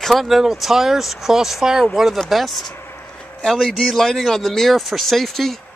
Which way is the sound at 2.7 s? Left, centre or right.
Left.